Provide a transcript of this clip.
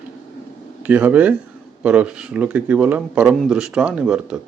কি হবে? পর শ্লোকে কি বললাম? পরম দৃষ্টা নিবর্ততে।